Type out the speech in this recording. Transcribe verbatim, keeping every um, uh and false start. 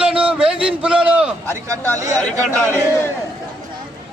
వేధింపులను అరికట్టాలి, అరికట్టాలి.